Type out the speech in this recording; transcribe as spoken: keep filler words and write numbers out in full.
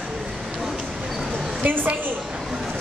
刘生义。